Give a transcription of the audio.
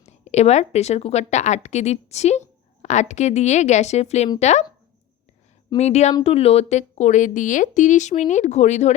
এবার প্রেশার কুকারটা আটকে দিচ্ছি। আটকে দিয়ে গ্যাসের ফ্লেমটা মিডিয়াম টু লোতে করে দিয়ে 30 মিনিট ঘড়ি ধরে।